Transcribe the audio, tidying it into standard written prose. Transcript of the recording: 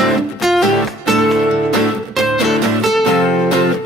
(no speech)